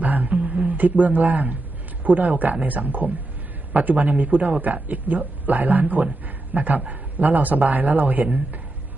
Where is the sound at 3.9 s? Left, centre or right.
Right.